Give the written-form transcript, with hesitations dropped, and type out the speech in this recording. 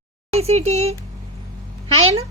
Hi Sweety, hi Anu.